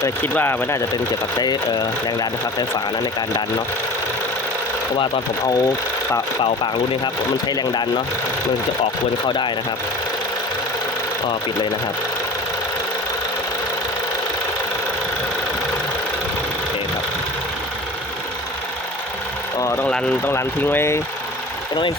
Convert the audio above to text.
เลยคิดว่ามันน่าจะเป็นเกี่ยวกับใช้แรงดันนะครับใช้ฝานั้นในการดันเนาะ เพราะว่าตอนผมเอาเป่าปากรูนี่ครับมันใช้แรงดันเนาะมันจะออกควรเข้าได้นะครับ ก็ปิดเลยนะครับ โอเคครับ ก็ต้องรันทิ้งไว้ ไม่ต้องเล่น